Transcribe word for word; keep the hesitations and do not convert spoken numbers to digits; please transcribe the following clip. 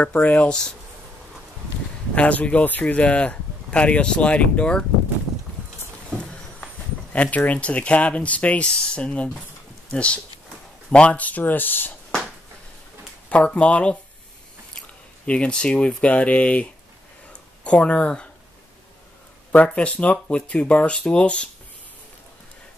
Grip rails. As we go through the patio sliding door, enter into the cabin space in the, this monstrous park model. You can see we've got a corner breakfast nook with two bar stools.